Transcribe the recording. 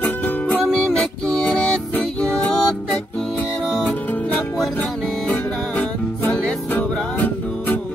Tú a mí me quieres y yo te quiero, la puerta negra sale sobrando.